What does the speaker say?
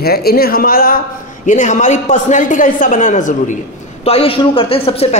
है, इन्हें हमारी पर्सनैलिटी का हिस्सा बनाना ज़रूरी है। तो आइए शुरू करते हैं। सबसे पहले।